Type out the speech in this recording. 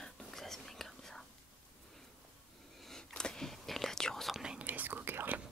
Donc ça se met comme ça. Et là tu ressembles à une VSCO girl.